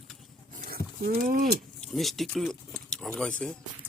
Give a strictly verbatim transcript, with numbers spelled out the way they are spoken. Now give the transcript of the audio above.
মিষ্টি একটু হালকা হয়েছে।